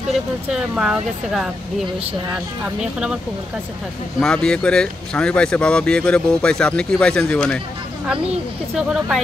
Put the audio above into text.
করে ফেলছে, মা গেছে গা বিয়ে বসে, আর আমি এখন আমার ফুফুর কাছে থাকি। মা বিয়ে করে স্বামী পাইছে, বাবা বিয়ে করে বউ পাইছে, আপনি কি পাইছেন জীবনে? আমি কিছু এখনো পাই।